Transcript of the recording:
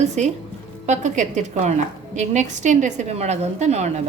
ಕಲಸಿ ಪಕ್ಕಕ್ಕೆ ಎತ್ತಿಟ್ಕೊಳ್ಳೋಣ. ಈಗ ನೆಕ್ಸ್ಟ್ ಏನು ರೆಸಿಪಿ ಮಾಡೋದು ಅಂತ ನೋಡೋಣ.